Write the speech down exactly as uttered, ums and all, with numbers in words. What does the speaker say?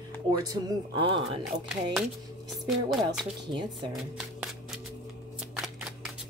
Or to move on, okay? Spirit, what else for Cancer?